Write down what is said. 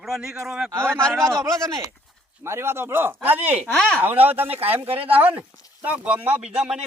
ઝઘડો નહીં કરો હવે કોઈ હવે મારી વાત દાડો. સાંભળો, તમે મારી વાત સાંભળો. હાજી. હા. આવું તમે કાયમ કરે દાહો ને તો ગામમાં બીજા મને.